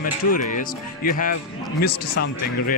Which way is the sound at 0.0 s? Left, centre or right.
Left.